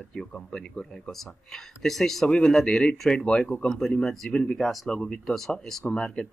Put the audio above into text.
यो कम्पनीको रहेको छ। त्यस्तै सबैभन्दा धेरै ट्रेड भएको कम्पनीमा जीवन विकास लघुवित्त छ। यसको मार्केट।